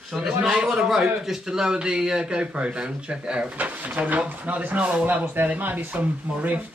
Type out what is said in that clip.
So there's now you want a rope just to lower the GoPro down, check it out. No, there's no low levels there. There might be some more reef.